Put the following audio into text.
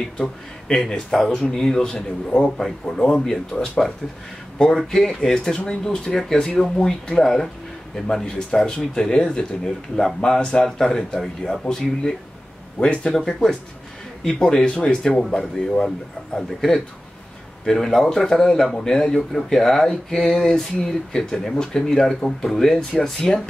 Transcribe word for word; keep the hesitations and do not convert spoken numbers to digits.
En Estados Unidos, en Europa, en Colombia, en todas partes, porque esta es una industria que ha sido muy clara en manifestar su interés de tener la más alta rentabilidad posible, cueste lo que cueste. Y por eso este bombardeo al, al decreto. Pero en la otra cara de la moneda yo creo que hay que decir que tenemos que mirar con prudencia siempre.